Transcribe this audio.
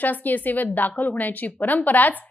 शासकीय सेवेत दाखल होण्याची परंपराच.